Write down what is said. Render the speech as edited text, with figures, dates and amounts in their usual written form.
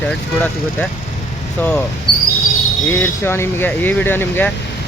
Shirts ಕೂಡ ಸಿಗುತ್ತೆ. So ಈ ವಿಡಿಯೋ ನಿಮಗೆ.